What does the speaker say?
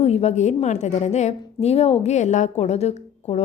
ಇವಾಗ ಏನು ಮಾಡ್ತಾಯಿದ್ದಾರೆ ಅಂದರೆ, ನೀವೇ ಹೋಗಿ ಎಲ್ಲ ಕೊಡೋ.